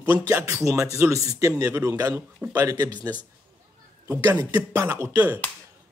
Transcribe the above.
Poing qui a traumatisé le système nerveux de Ngannou. Vous parlez de quel business? Le gars n'était pas à la hauteur.